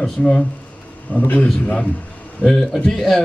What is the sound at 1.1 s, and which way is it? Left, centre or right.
Speech, left.